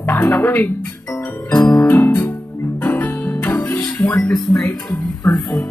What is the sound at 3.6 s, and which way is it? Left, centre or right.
Music, centre.